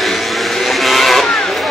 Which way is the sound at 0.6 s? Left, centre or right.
Centre.